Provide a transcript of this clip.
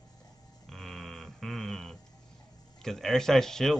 Because Airstrike should